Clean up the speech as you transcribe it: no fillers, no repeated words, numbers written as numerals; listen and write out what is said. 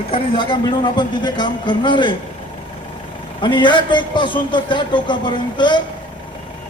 सरकारी जागा मिळून आपण तिथे काम करणार आहे आणि या टोकपासून तर त्या टोकापर्यंत.